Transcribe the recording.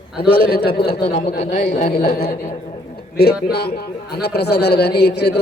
అందువల్ల మేము చెప్పగలుగుతాం నమ్మకంగా ఇలా ఇలా అనేది. మీరు అన్న ప్రసాదాలు కానీ ఈ క్షేత్రం.